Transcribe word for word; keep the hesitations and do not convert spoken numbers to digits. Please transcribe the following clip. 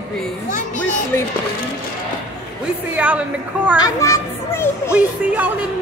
We sleepy. We see y'all in the car. I'm not sleepy. We see y'all in.